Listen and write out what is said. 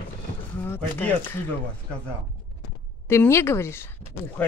Вот Уходи отсюда, вас сказал. Ты мне говоришь? Уходи.